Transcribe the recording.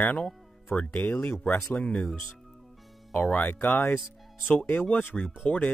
Channel for daily wrestling news. Alright guys, so it was reported.